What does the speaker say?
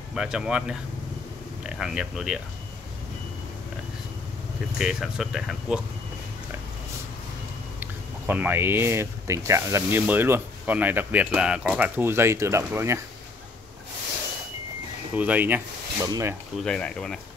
300W nhé. Đấy, hàng nhập nội địa. Đấy, thiết kế sản xuất tại Hàn Quốc. Đấy. Con máy tình trạng gần như mới luôn. Con này đặc biệt là có cả thu dây tự động các bác nhé. Thu dây nhé, bấm này, thu dây lại các bác này.